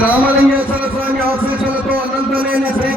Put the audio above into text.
రామలింగేశ్వర స్వామి ఆశీస్సులతో అనంతనేని శ్రీ.